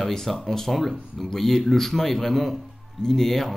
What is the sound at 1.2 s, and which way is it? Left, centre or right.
Speech, centre.